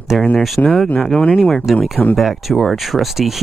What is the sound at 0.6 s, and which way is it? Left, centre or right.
Speech, left.